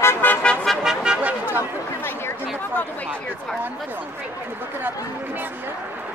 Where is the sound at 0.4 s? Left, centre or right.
Centre.